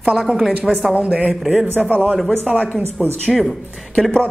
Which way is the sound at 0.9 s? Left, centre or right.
Right.